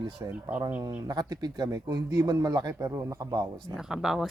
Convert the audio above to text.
Parang nakatipid kami. Kung hindi man malaki pero nakabawas na. Nakabawas.